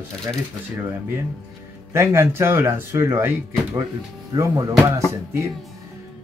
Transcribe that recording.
Sacar esto si lo ven bien. Está enganchado el anzuelo ahí, que el plomo lo van a sentir.